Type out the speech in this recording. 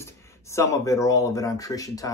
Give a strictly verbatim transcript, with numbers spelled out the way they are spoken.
Some of it or all of it on tuition time.